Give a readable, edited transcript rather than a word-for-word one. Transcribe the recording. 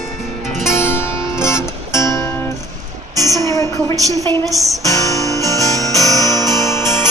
It's a song I wrote called Rich and Famous.